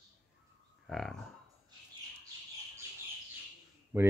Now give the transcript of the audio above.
มื้อ